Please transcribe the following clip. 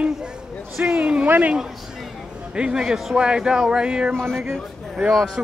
Sheen winning. These niggas swagged out right here, my nigga. They all super.